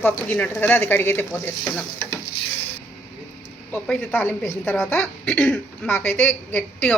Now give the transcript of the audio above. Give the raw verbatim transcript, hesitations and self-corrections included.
పప్పు గిన్నె ఉంటుంది కదా, అది కడిగైతే పోసేసుకుందాం. పప్పు అయితే తాలింపు వేసిన తర్వాత మాకైతే గట్టిగా.